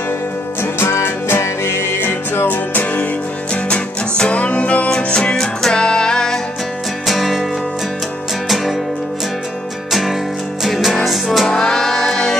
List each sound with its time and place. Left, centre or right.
0.6 s music: left
3.6 s music: left
4.9 s music: centre
7.1 s music: centre
9.8 s music: centre
11.4 s music: centre